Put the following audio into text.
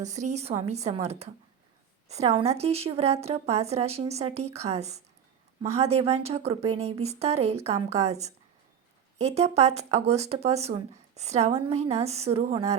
श्री स्वामी समर्थ. श्रावणातली शिवरात्र पाच राशींसाठी खास. महादेवांच्या कृपेने विस्तारेल कामकाज. येत्या 5 ऑगस्टपासून श्रावण महिना सुरू होणार.